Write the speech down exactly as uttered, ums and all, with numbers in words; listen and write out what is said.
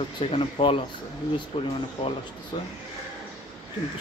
হচ্ছে এখানে ফল আছে, হিউজ পরিমাণে ফল আসতেছে, কিন্তু।